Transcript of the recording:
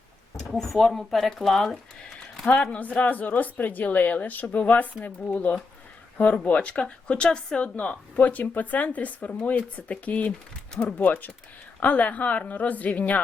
У форму переклали. Гарно зразу розподілили, щоб у вас не було горбочка. Хоча все одно потім по центрі сформується такий горбочок. Але гарно розрівняли.